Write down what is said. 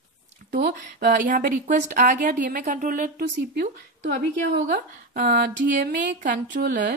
तो यहाँ पे रिक्वेस्ट आ गया DMA controller to CPU. तो अभी क्या होगा, डीएमए कंट्रोलर।